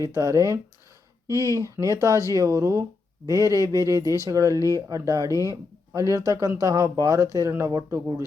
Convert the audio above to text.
ಕರೀತಾರೆ. ಈ ನೇತಾಜಿಯವರು ಬೇರೆ ಬೇರೆ ದೇಶಗಳಲ್ಲಿ ಅಡ್ಡಾಡಿ ಅಲ್ಲಿರ್ತಕ್ಕಂತಹ ಭಾರತೀಯರನ್ನು ಒಟ್ಟುಗೂಡಿಸಿ.